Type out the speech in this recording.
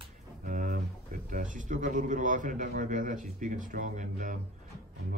But she's still got a little bit of life in her, don't worry about that. She's big and strong, and I'm not